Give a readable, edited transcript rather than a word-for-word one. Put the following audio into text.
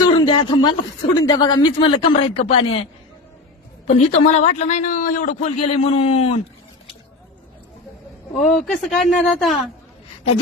सोडून द्या आता मला, सोडून द्या. बघा, मीच म्हणलं कमरा इतकं पाणी आहे, पण इथं मला वाटलं नाही ना एवढं खोल गेलंय म्हणून. ओ, कसं काढणार आता? त्या.